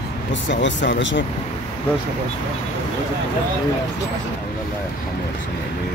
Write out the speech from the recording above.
وسع وسع يا باشا. باشا باشا. الله يرحمه ويحسن إليه.